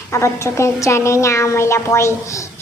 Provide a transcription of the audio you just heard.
Apa tuh. Boy.